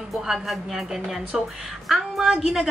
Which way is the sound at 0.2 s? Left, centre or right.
Centre.